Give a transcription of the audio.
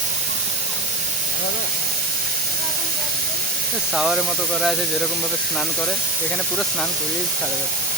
শাওয়ারের মতো করা আছে, যেরকমভাবে স্নান করে এখানে পুরো স্নান করিয়েই ছাড়বে।